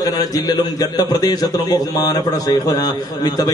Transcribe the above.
കന്നഡ ജില്ലയിലും ഘട്ടപ്രദേശത്തിലും ബഹുമാനപ്പെട്ട ശൈഖുന.